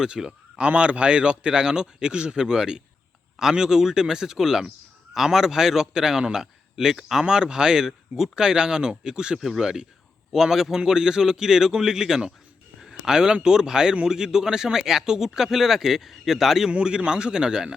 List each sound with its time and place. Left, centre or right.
0.0 s a man's voice: centre
16.8 s speech: right